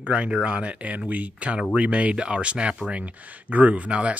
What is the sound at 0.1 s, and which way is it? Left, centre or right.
Speech, centre.